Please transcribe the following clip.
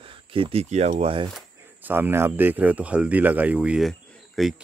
खेती किया हुआ है। सामने आप देख रहे हो तो हल्दी लगाई हुई है, कई।